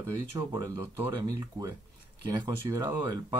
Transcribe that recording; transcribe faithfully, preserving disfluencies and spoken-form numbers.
Te he dicho, por el doctor Émile Coué, quien es considerado el padre.